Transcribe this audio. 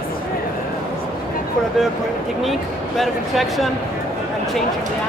For a better technique, better contraction, I'm changing the